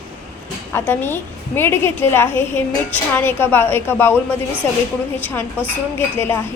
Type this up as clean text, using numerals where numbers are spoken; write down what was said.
आता मी मीठ घेतलेलं आहे. हे मीठ छान एका बाउलमध्ये मी सगळीकडून हे छान पसरून घेतलेलं आहे.